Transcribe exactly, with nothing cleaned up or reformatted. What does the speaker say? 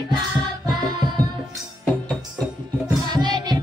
पापा।